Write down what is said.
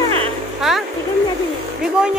Ha? Begonia din. Begonia.